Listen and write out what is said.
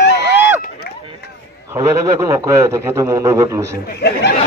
শৰ্মাদেৱে একো নকয়, তেখেতে মৌন ব্ৰত লৈছে।